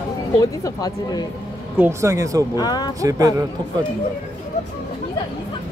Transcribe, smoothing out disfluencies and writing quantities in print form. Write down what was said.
어디서 바지를? 그 옥상에서 뭐 아, 재배를 텃밭인가 봐.